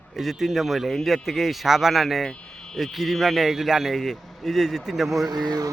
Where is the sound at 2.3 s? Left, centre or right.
Centre.